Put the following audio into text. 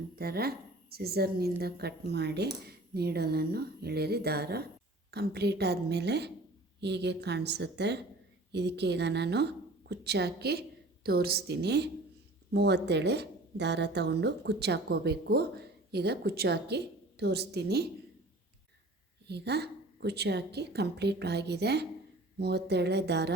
ನಂತರ ಸಿಸರ್ನಿಂದ ಕಟ್ ಮಾಡಿ ನೀಡಲನ್ನು ಎಳೀರಿ. ದಾರ ಕಂಪ್ಲೀಟ್ ಆದಮೇಲೆ ಹೀಗೆ ಕಾಣಿಸುತ್ತೆ. ಇದಕ್ಕೆ ಈಗ ನಾನು ಕುಚ್ಚಾಕಿ ತೋರಿಸ್ತೀನಿ. 30 ಎಳೆ ದಾರ ತಗೊಂಡು ಕುಚ್ಚಾಕೋಬೇಕು. ಈಗ ಕುಚ್ಚು ಹಾಕಿ ತೋರಿಸ್ತೀನಿ. ಈಗ ಕುಚ್ಚು ಹಾಕಿ ಕಂಪ್ಲೀಟ್ ಆಗಿದೆ. 30 ಎಳೆ ದಾರ.